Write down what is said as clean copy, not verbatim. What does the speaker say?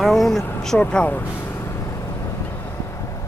My own shore power.